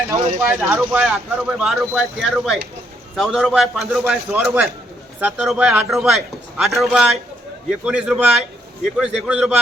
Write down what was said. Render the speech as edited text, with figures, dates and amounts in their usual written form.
9 रुपये, 10 रुपये, 11 रुपये, 12 रुपये, 13 रुपये, 14 रुपये, 15 रुपये, 16 रुपये, 17 रुपये, 8 रुपये, 8 रुपये, 19 रुपये, 19, 19 रुपये.